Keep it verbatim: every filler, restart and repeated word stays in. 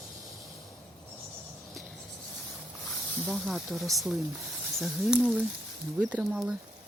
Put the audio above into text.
Багато рослин загинули, не витримали.